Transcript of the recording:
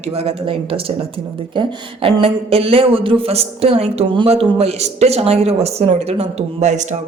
ಇವಾಗ ಅದೆಲ್ಲ ಇಂಟ್ರೆಸ್ಟ್ ಇಲ್ಲ ತಿನ್ನೋದಕ್ಕೆ. ಆ್ಯಂಡ್ ನಂಗೆ ಎಲ್ಲೇ ಹೋದರೂ ಫಸ್ಟ್ ನನಗೆ ತುಂಬ ತುಂಬ ಎಷ್ಟೇ ಚೆನ್ನಾಗಿರೋ ವಸ್ತು ನೋಡಿದ್ರು ನಂಗೆ ತುಂಬ ಇಷ್ಟ.